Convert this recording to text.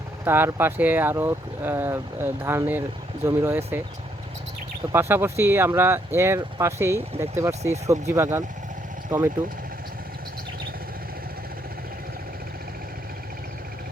তার পাশে আরও ধানের জমি রয়েছে। তো পাশাপাশি আমরা এর পাশেই দেখতে পাচ্ছি সবজি বাগান, টমেটো।